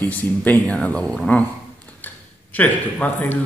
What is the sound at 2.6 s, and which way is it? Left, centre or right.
Speech, left.